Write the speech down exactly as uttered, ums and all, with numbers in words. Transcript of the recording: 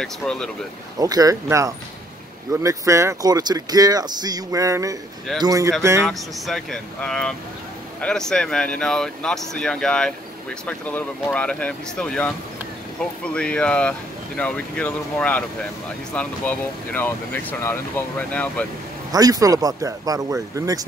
Knicks for a little bit. Okay, now, you're a Knicks fan, according to the gear, I see you wearing it, doing your Yeah, Kevin thing. Knox the second. Um, I gotta say, man, you know, Knox is a young guy. We expected a little bit more out of him. He's still young. Hopefully, uh, you know, we can get a little more out of him. Uh, he's not in the bubble. You know, the Knicks are not in the bubble right now, but... How you feel about that, by the way? The Knicks